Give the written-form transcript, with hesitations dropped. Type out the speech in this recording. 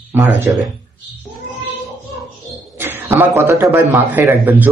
মারা যাবে। আমার কথাটা ভাই মাথায় রাখবেন।